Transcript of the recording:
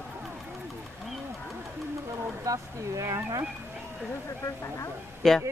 A little dusty there, huh? Is this her first time out? Yeah.